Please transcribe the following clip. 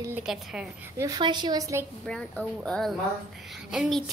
Look at her. Before she was like brown all. And me.